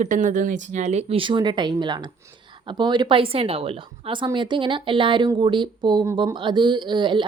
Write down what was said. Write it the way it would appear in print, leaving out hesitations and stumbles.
കിട്ടുന്നതെന്ന് വെച്ച് കഴിഞ്ഞാൽ വിഷുവിന്റെ ടൈമിലാണ്. അപ്പോൾ ഒരു പൈസ ഉണ്ടാവുമല്ലോ, ആ സമയത്ത് ഇങ്ങനെ എല്ലാവരും കൂടി പോകുമ്പം അത്.